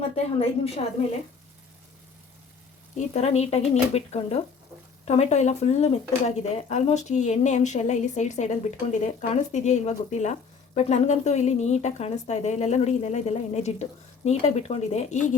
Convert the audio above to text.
ಮತ್ತು ಒಂದು 5 ನಿಮಿಷ ಆದಮೇಲೆ ಈ ಥರ ನೀಟಾಗಿ ನೀರು ಬಿಟ್ಕೊಂಡು ಟೊಮೆಟೊ ಎಲ್ಲ ಫುಲ್ಲು ಮೆತ್ತಗಾಗಿದೆ. ಆಲ್ಮೋಸ್ಟ್ ಈ ಎಣ್ಣೆ ಅಂಶ ಎಲ್ಲ ಇಲ್ಲಿ ಸೈಡ್ ಸೈಡಲ್ಲಿ ಬಿಟ್ಕೊಂಡಿದೆ. ಕಾಣಿಸ್ತಿದೆಯಾ ಇಲ್ವಾ ಗೊತ್ತಿಲ್ಲ, ಬಟ್ ನನಗಂತೂ ಇಲ್ಲಿ ನೀಟಾಗಿ ಕಾಣಿಸ್ತಾ ಇದೆ. ಇಲ್ಲೆಲ್ಲ ನೋಡಿ, ಇಲ್ಲೆಲ್ಲ ಇದೆಲ್ಲ ಎಣ್ಣೆ ಜಿಡ್ಡು ನೀಟಾಗಿ ಬಿಟ್ಕೊಂಡಿದೆ. ಈಗ.